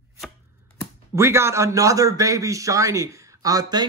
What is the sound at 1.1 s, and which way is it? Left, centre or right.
Speech, centre.